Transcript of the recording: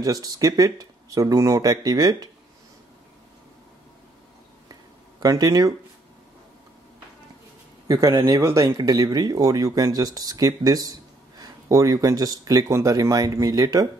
Just skip it. So do not activate. Continue. You can enable the ink delivery, or you can just skip this, or you can just click on the remind me later.